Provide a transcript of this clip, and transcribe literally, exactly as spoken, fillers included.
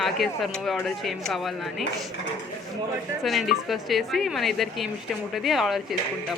నాకేస్తారు, నువ్వే ఆర్డర్ చేయం కావాలా అని. సో నేను డిస్కస్ చేసి మన ఇద్దరికి ఏమి ఇష్టం ఉంటుంది ఆర్డర్ చేసుకుంటాం.